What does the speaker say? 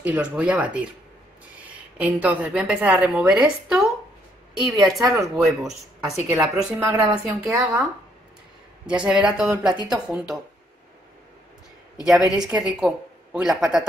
Y los voy a batir. Entonces voy a empezar a remover esto y voy a echar los huevos. Así que la próxima grabación que haga ya se verá todo el platito junto. Y ya veréis qué rico. Uy, las patatas.